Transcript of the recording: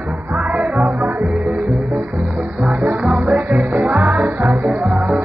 Ay, Rosarí, vaya nombre que te vas a llevar.